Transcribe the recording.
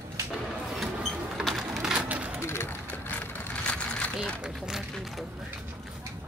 Paper. Saan yung paper?